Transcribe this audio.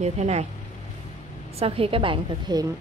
Như thế này. Sau khi các bạn thực hiện.